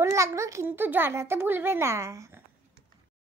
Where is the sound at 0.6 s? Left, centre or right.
Right.